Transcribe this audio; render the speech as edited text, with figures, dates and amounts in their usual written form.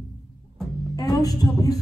Erst habe ich.